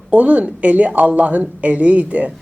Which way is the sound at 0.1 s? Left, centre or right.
Right.